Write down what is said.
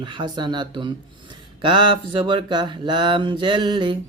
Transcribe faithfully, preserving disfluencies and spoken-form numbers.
হাসানাতুন। Calf জবর কাহ, লাম জেল্লি।